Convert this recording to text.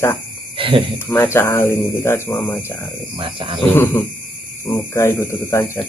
Maca alim, kita cuma maca alim. Maca alim. Semoga ikut-ikutan.